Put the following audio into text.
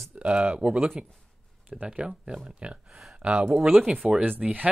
What we're looking, did that go? Yeah, it went, yeah. What we're looking for is the head.